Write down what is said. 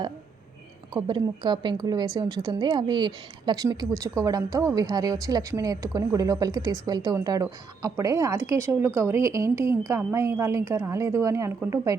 కొబ్బరి ముక్క పెంకులు వేసి ఉంచుతుంది. అవి లక్ష్మికి గుచ్చుకోవడంతో విహారీ వచ్చి లక్ష్మిని ఎత్తుకొని గుడి లోపలికి తీసుకువెళ్తూ ఉంటాడు. అప్పుడే ఆదికేశవులు గౌరీ ఏంటి ఇంకా అమ్మాయి వాళ్ళు ఇంకా రాలేదు అని అనుకుంటూ బయట.